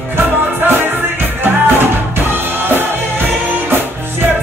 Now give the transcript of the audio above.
Come on, tell me, sing it now. Share.